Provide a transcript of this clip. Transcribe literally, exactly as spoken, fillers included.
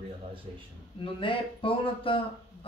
Realization. Но не е пълната.